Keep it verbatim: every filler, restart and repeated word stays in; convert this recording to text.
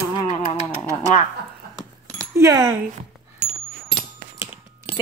Yay.